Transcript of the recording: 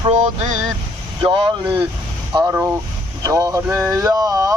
প্রদীপ জলে আরো ঝরে।